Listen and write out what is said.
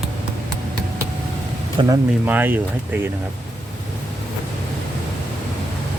ตอนนั้นมีไม้อยู่ให้ตีนะครับ